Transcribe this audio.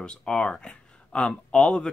Are. All of the